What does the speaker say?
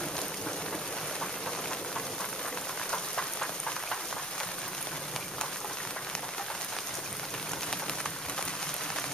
(no speech)